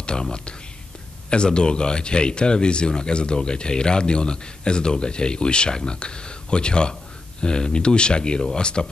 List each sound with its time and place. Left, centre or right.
0.0 s a man's voice: left